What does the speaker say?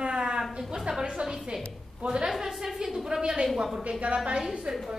Encuesta, por eso dice, podrás ver selfie en tu propia lengua, porque en cada país.